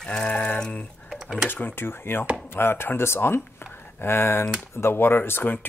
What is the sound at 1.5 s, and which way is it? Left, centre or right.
Speech, left.